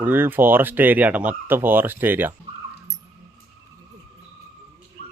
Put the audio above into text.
Full forest area ആണ്, മൊത്തം forest area.